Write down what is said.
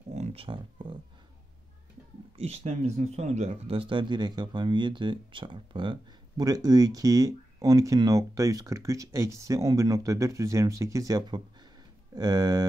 10 çarpı işlemimizin sonucu arkadaşlar, direkt yapayım, 7 çarpı buraya I2 12.143 eksi 11.428 yapıp.